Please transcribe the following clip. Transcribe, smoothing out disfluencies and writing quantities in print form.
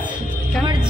আমার।